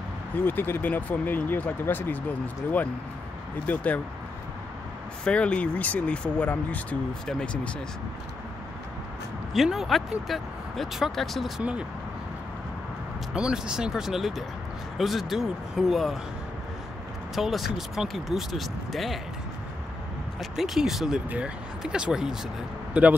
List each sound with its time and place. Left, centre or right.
0.4 s speech: left
5.2 s speech: centre
9.5 s speech: centre
13.3 s speech: centre
17.4 s speech: centre
20.3 s speech: centre
23.0 s speech: right